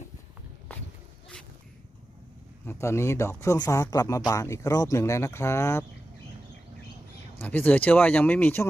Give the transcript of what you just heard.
ตอนนี้ดอกเฟื่องฟ้ากลับมาบานอีกรอบหนึ่งแล้วนะครับ พี่เสือเชื่อว่ายังไม่มีช่อง